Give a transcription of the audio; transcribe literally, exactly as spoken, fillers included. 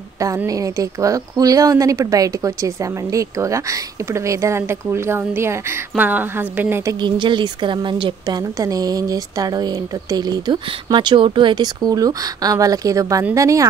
ఉంటాను నేనైతే ఎక్కువగా. కూల్గా ఉందని ఇప్పుడు బయటకు వచ్చేసామండి. ఎక్కువగా ఇప్పుడు వెదర్ అంతా కూల్గా ఉంది. మా హస్బెండ్ అయితే గింజలు తీసుకురమ్మని చెప్పాను, తను ఏం చేస్తాడో ఏంటో తెలీదు. మా చోటు అయితే స్కూలు వాళ్ళకి ఏదో బంద్ అని.